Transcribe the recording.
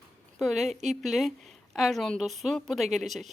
Böyle ipli el rondosu, bu da gelecek.